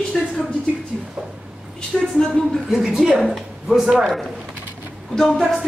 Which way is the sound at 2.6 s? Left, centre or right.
Centre.